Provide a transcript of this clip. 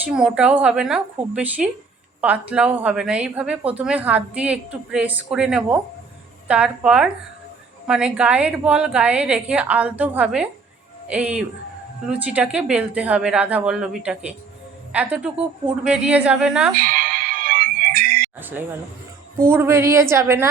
মোটাও হবে না, খুব বেশি পাতলাও হবে না। এইভাবে প্রথমে হাত দিয়ে একটু প্রেস করে নেব। তারপর মানে গায়ের বল গায়ে রেখে আলতোভাবে এই লুচিটাকে বেলতে হবে, রাধাবল্লভীটাকে। এতটুকু পুর বেরিয়ে যাবে না, আসলেই ভালো, পুর বেরিয়ে যাবে না।